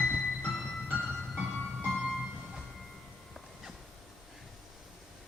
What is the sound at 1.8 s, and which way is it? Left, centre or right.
Music, centre.